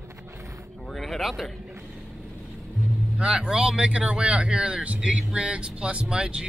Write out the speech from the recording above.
And we're gonna head out there. All right, we're all making our way out here. There's 8 rigs plus my G